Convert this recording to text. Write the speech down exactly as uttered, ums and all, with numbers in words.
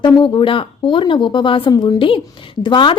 మొత్తము కూడా పూర్ణ ఉపవాసం ఉండి ద్వాద.